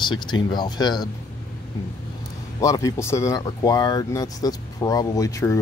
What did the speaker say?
16 valve head. A lot of people say they're not required, and that's probably true.